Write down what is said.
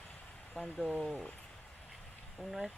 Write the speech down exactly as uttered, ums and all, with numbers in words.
Cuando uno es